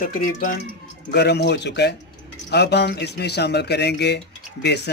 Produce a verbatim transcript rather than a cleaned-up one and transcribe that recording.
तकरीबन गर्म हो चुका है। अब हम इसमें शामिल करेंगे बेसन।